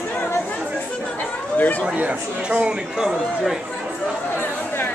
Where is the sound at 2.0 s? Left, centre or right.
Right.